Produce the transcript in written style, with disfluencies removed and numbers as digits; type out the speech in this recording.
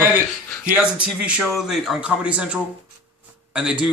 He has a TV show on Comedy Central, and they do.